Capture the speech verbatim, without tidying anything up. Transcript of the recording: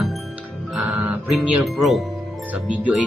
uh, Premiere Pro, sa video.